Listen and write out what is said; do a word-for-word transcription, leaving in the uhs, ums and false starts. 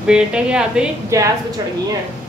बेटे के आते ही गैस पे चढ़ गई है।